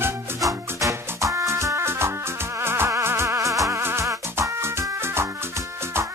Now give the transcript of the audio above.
(no speech)